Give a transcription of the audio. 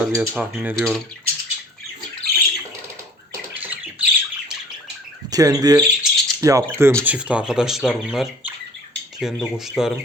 Diye tahmin ediyorum. Kendi yaptığım çift arkadaşlar bunlar. Kendi kuşlarım.